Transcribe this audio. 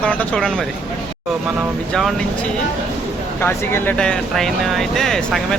ఉంటా చూడండి మరి. మనం విజయవాడ నుంచి కాశీకి వెళ్ళే ట్రైన్ అయితే సంగమిత్ర.